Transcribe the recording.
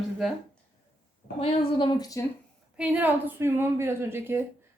Size. Maya hazırlamak için peynir altı suyumu biraz önceki.